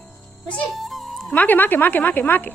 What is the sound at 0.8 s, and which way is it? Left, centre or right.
Music, centre.